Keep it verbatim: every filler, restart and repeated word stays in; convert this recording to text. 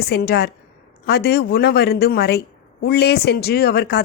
சென்றார். அது உணவருந்தும் அறை. உள்ளே சென்று அவர்.